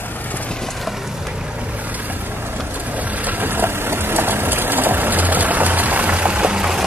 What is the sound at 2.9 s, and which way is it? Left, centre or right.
Vehicle, right.